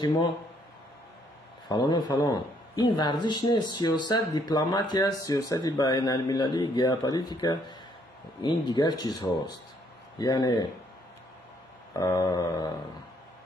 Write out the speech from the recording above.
Мо фалону фалон. Ин варзиш нест, сиёсат, дипломатия, сиёсати байналмилалӣ, геополитика, ин дигар чизҳост. Яъне.